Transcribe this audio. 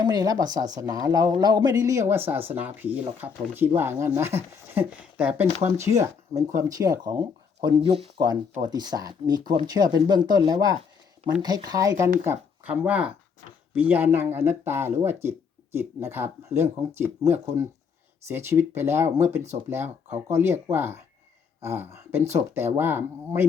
ไม่ได้รับศาสนาเราไม่ได้เรียกว่าศาสนาผีหรอกครับ ผมคิดว่างั้นนะ แต่เป็นความเชื่อเป็นความเชื่อของคนยุคก่อนประวัติศาสตร์ มีความเชื่อเป็นเบื้องต้นแล้วว่ามันคล้ายๆกันกับคำว่า วิญญาณังอนัตตาหรือว่าจิตนะครับ เรื่องของจิตเมื่อคน เสียชีวิตไปแล้ว เมื่อเป็นศพแล้ว เขาก็เรียกว่า เป็นศพแต่ว่าไม่